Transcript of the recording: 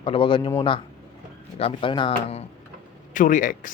Palawagan nyo muna. Gamit tayo ng Churi X.